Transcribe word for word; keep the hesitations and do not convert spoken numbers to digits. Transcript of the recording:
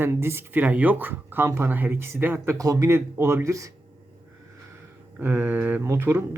Disk fren yok. Kampana her ikisi de. Hatta kombine olabilir. Ee, motorun.